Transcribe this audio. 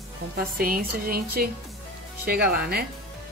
Com paciência a gente chega lá, né?